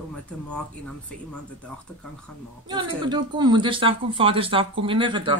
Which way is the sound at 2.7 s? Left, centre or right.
Centre.